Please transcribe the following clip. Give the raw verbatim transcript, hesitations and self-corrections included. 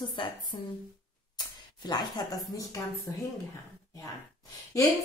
Umzusetzen. Vielleicht hat das nicht ganz so hingehauen. Ja. Jedenfalls.